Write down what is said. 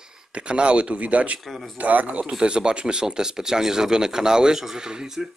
Te kanały tu widać. Tak, o tutaj zobaczmy, są te specjalnie zrobione kanały. Z wiatrownicy.